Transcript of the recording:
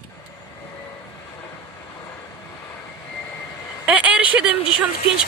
ER75.